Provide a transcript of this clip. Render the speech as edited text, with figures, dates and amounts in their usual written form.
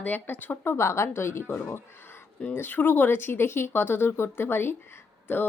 একটা ছোট্ট বাগান তৈরি করব। শুরু করেছি, দেখি কতদূর করতে পারি। তো।